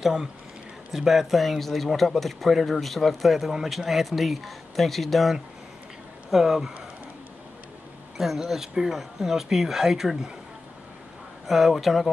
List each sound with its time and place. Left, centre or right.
0.0 s speech: centre
8.2 s speech: centre
11.4 s speech: centre